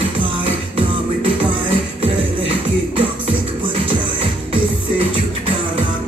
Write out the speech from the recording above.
पाए ना मिट पाए, रह रह के टॉक्सिक बन जाए, इससे छुटकारा।